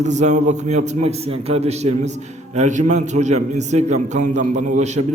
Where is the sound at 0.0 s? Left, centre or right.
Right.